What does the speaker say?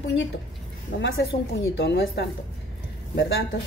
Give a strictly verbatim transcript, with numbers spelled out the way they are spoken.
Puñito, nomás es un puñito, no es tanto, ¿verdad? Entonces